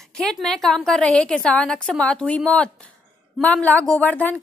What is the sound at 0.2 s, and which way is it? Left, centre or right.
A woman's voice, centre.